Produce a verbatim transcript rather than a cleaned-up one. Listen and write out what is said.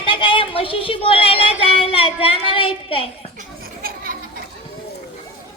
आता काय या म्हशीशी बोलायला जायला जाणार आहेत काय?